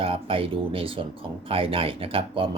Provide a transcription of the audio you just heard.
ไปดูในส่วนของภายในนะครับก็